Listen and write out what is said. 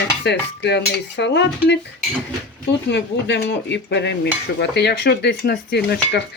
Це скляний салатник. Тут ми будемо і перемішувати. Якщо десь на стіночках.